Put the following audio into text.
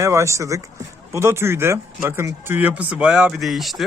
Başladık. Bu da tüyde. Bakın tüy yapısı bayağı bir değişti.